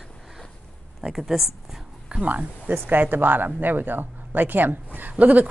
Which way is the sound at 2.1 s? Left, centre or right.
Right.